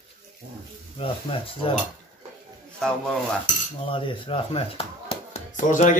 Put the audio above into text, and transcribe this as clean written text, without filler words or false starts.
Rahmat sizga. Sog' bo'linglar. Молодец, rahmat. So'rjan.